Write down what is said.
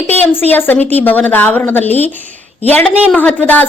ಎಪಿಎಂಸಿಯ ಸಮಿತಿ ಭವನದ ಆವರಣದಲ್ಲಿ ಎರಡನೇ ಮಹತ್ವದ.